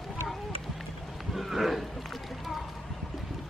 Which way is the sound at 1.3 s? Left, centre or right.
Centre.